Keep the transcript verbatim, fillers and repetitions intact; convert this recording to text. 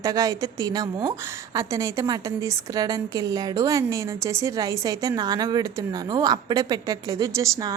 అంతగా అయితే తినము. అతనైతే మటన్ తీసుకురావడానికి వెళ్ళాడు. అండ్ నేను వచ్చేసి రైస్ అయితే నానబెడుతున్నాను. అప్పుడే పెట్టట్లేదు, జస్ట్.